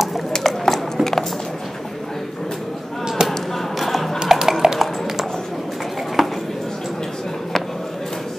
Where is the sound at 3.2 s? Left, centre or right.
Right.